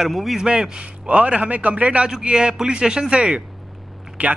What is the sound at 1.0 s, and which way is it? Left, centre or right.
A man's voice, right.